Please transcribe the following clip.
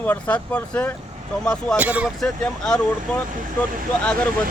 વરસાદ પડશે, ચોમાસું આગળ વધશે તેમ આ રોડ પણ તૂટતો તૂટતો આગળ.